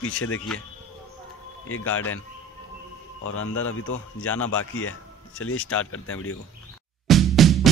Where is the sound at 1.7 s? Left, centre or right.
Left.